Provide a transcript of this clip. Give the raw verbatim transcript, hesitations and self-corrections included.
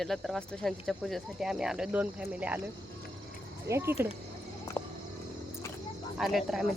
तर वास्तुशांतीच्या पूजेसाठी आम्ही आलोय, दोन फॅमिली आलोय. या की इकडं आलोय तर आम्ही.